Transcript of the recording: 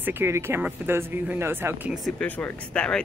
Security camera for those of you who knows how King Soopers works. That right